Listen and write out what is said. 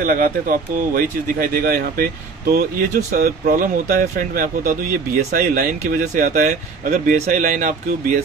लगाते हैं तो आपको वही चीज़ दिखाई देगा यहाँ पे। तो ये जो प्रॉब्लम होता है फ्रेंड, मैं आपको बता दूं, ये BSI line की वजह से आता है। अगर BSI line आपको